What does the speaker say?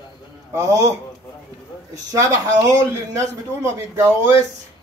اهو الشبح اهو اللي الناس بتقول ما بيتجوزش.